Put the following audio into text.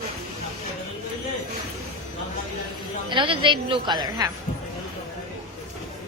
এটা হচ্ছে Z blue colour. হ্যাঁ।